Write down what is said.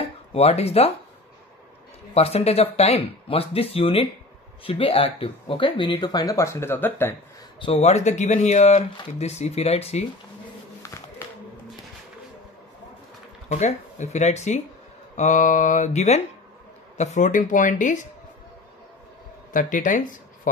What is the percentage of time must this unit should be active? Okay, we need to find the percentage of the time. So what is the given here? If we write C, okay, if we write C, given the floating point is 30 times.